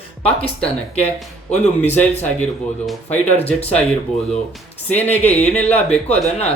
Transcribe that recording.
ಪಾಕಿಸ್ತಾನಕ್ಕೆ ಒಂದು ಮಿಸೈಲ್ಸ್ ಆಗಿರ್ಬೋದು, ಫೈಟರ್ ಜೆಟ್ಸ್ ಆಗಿರ್ಬೋದು, ಸೇನೆಗೆ ಏನೆಲ್ಲ ಬೇಕೋ ಅದನ್ನು.